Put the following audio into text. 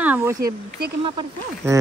वो से चेकेमा पर्छ।